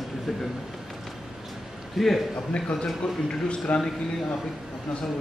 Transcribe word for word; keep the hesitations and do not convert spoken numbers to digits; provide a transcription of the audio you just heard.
कैसे करना, ठीक है। अपने कल्चर को इंट्रोड्यूस कराने के लिए आप एक अपना सा।